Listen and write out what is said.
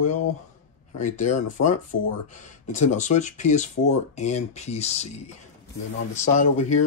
Right there in the front for Nintendo Switch, PS4, and PC. And then on the side over here,